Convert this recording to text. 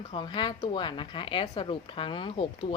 ของ 5 ตัวนะคะ แอดสรุปทั้ง 6 ตัว